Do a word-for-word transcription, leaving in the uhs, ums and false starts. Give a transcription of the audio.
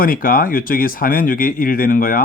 거니까 이쪽이 사면 이게 일 되는 거야.